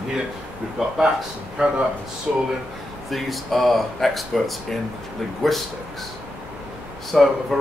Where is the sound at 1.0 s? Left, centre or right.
Centre.